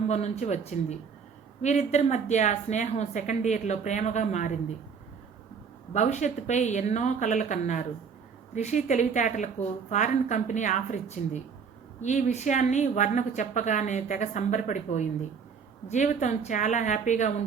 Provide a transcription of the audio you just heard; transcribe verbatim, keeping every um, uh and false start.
నుంచి వచ్చింది. వీరిద్దరి మధ్య స్నేహం సెకండ్ ఇయర్లో ప్రేమగా మారింది. భవిష్యత్తుపై ఎన్నో కలలు కన్నారు. రిషి తెలివితేటలకు foreign company offer ఇచ్చింది. ఈ విషయాన్ని వర్ణకు చెప్పగానే తెగ సంబరపడిపోయింది. జీవితం చాలా హ్యాపీగా.